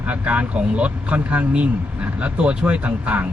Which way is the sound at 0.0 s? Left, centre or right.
Right.